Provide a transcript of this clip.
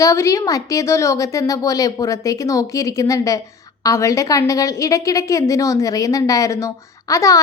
ഗൗരിയും മറ്റേതോ ലോകത്തെന്ന പോലെ പുറത്തേക്ക് നോക്കിയിരിക്കുന്നുണ്ട്. അവളുടെ കണ്ണുകൾ ഇടയ്ക്കിടയ്ക്ക് എന്തിനോ നിറയുന്നുണ്ടായിരുന്നു. അത്.